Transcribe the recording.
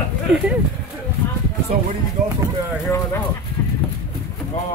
So where do you go from here on out?